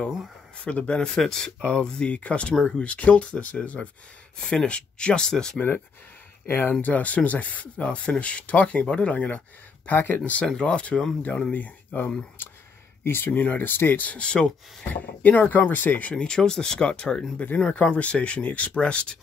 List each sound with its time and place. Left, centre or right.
0.7 s speech: centre
2.5 s speech: centre
2.8 s speech: left
6.4 s speech: left
6.8 s speech: left
9.9 s speech: left
10.4 s speech: centre
11.5 s speech: left
15.0 s speech: left
16.3 s speech: centre